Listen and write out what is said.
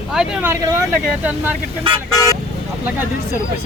काय ते मार्केट वाढलं का याच्या मार्केट कमी झालं का? आपला काय 150 रुपये.